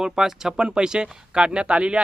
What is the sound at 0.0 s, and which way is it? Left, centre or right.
Speech, centre.